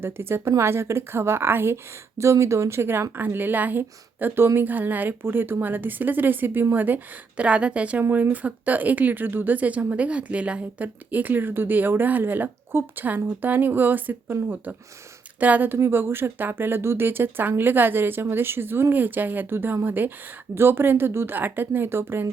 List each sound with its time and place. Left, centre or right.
0.0 s a woman's voice: right